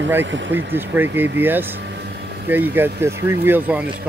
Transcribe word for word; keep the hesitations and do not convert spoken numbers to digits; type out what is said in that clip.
Right, complete disc brake A B S. Okay, you got the three wheels on this car.